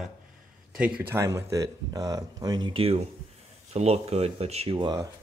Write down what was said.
Take your time with it. I mean, you do to look good, but you